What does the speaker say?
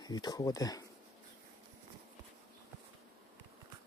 Відходи.